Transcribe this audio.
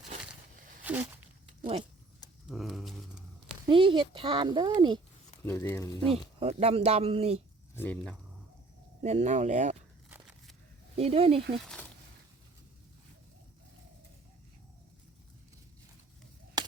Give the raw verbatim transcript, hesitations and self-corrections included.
นี่ห่วย อืม นี่เห็ดทานเด้อนี่ ดูดิมัน นี่ดำดำๆนี่ อันนี้เน่า เน่าเน่าแล้ว นี่ด้วยนี่นี่